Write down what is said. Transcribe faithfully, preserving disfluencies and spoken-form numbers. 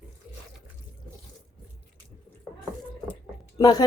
Maar.